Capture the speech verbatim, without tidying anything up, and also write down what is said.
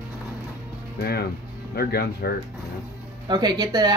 Damn, their guns hurt, man. Okay, get that out.